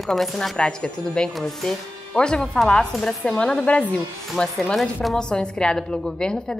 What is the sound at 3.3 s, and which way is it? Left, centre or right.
A woman's voice, left.